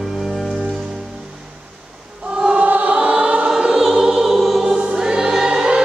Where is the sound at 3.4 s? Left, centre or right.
Centre.